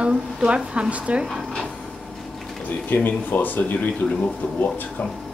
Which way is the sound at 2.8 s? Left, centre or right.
Left.